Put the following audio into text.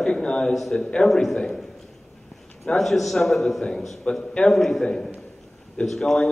Recognize that everything, not just some of the things, but everything that's going